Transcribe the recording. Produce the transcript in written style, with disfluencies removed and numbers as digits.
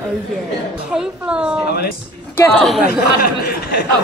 Oh yeah. Hey vlog. Get away.